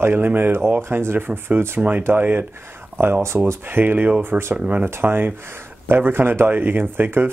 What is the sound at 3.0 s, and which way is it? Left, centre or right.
Speech, right.